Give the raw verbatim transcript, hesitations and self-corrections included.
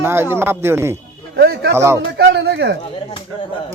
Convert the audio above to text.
না হইলে মাপ দিও নি। এই কাটা কাটে নাকি?